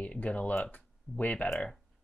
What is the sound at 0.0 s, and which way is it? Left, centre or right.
Speech, left.